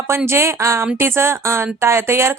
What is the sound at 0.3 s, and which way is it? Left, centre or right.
Speech, right.